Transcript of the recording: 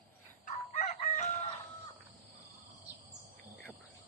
ครับ